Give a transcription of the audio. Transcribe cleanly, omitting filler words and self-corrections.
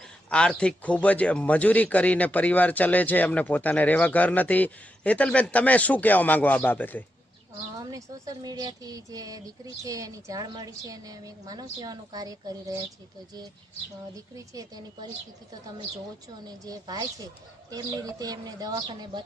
આર્થિક ખૂબ જ મજૂરી કરીને પરિવાર ચલે છે, એમને પોતાને રહેવા ઘર નથી. હેતલબેન, તમે શું કહેવા માંગો આ બાબતે? અમને સોશિયલ મીડિયાથી જે દીકરી છે એની જાણ મળી છે અને અમે એક માનવ સેવાનું કાર્ય કરી રહ્યા છીએ. તો જે દીકરી છે તેની પરિસ્થિતિ તો તમે જોવો છો અને જે ભાઈ છે તેમની રીતે એમને દવાખાને.